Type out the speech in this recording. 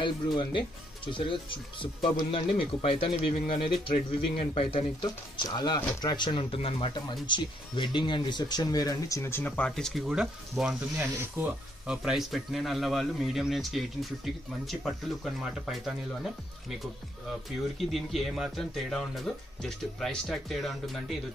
Blue అండి. చూసారు కదా, సూపర్ ఉందండి. మీకు పైథానీ వీవింగ్ అనేది thread weaving and పైతానీతో చాలా అట్రాక్షన్ ఉంటుందన్నమాట. మంచి wedding and reception wear అండి. చిన్న చిన్న పార్టీస్కి కూడా బాగుంటుంది. అండ్ ఎక్కువ ప్రైస్ పెట్టిన అన్న వాళ్ళు మీడియం రేంజ్కి 1850కి మంచి పట్టు లుక్ అనమాట. పైతానీలోనే మీకు ప్యూర్కి దీనికి ఏమాత్రం తేడా ఉండదు, just price tag తేడా ఉంటుందంటే ఇది.